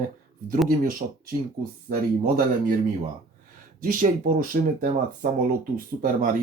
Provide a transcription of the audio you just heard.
W drugim już odcinku z serii Modele Miermiła. Dzisiaj poruszymy temat samolotu Supermarine.